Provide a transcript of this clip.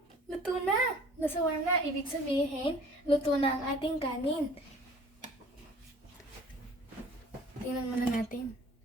Luto na! Nasa warm na. Ibig sabihin, luto na ang ating kanin. Tingnan muna natin.